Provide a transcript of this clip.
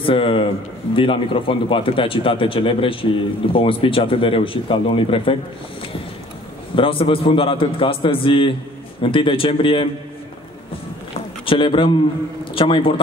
Să vii la microfon după atâtea citate celebre și după un speech atât de reușit ca al domnului prefect. Vreau să vă spun doar atât, că astăzi, 1 decembrie, celebrăm cea mai importantă